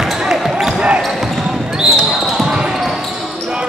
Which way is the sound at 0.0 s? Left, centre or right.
Centre.